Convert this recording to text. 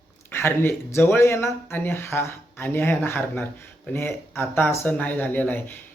हरले, जवळ येणार आणि ह्यांना हारणार. पण हे आता असं नाही झालेलं आहे.